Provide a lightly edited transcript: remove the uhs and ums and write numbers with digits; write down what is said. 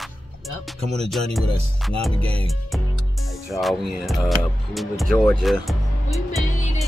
Yep. Come on a journey with us. Lima Gang. All right, y'all, we in Pooler, Georgia. We made it.